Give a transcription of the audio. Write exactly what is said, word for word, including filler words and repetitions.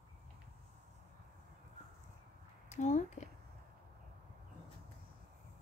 I like it.